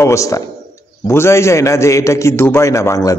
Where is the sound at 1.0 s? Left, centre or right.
Left.